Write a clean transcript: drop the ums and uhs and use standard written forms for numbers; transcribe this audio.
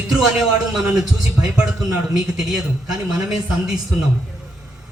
శత్రువు అనేవాడు మనల్ని చూసి భయపడుతున్నాడు, మీకు తెలియదు, కానీ మనమే సంధిస్తున్నాం.